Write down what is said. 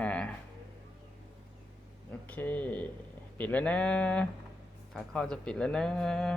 โอเค ปิดแล้วนะ ฝาครอบจะปิดแล้วนะ